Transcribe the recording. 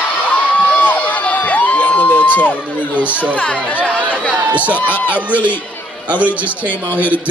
Yeah, I'm a little tall. I'm a little short guy. What's up? I really just came out here to.